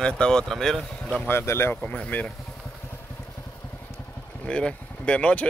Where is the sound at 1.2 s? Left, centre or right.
Left.